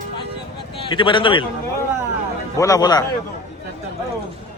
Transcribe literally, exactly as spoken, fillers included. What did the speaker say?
कितीपर्यंत होईल? बोला बोला.